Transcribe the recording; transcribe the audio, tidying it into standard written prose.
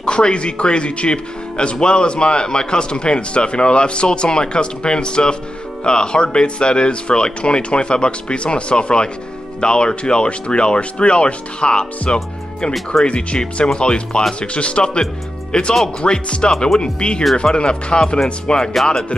Crazy, crazy cheap, as well as my custom painted stuff. You know, I've sold some of my custom painted stuff, hardbaits that is, for like 20, 25 bucks a piece. I'm gonna sell for like $1, $2, $3, $3 tops. So it's gonna be crazy cheap. Same with all these plastics, just stuff that, it's all great stuff. It wouldn't be here if I didn't have confidence when I got it that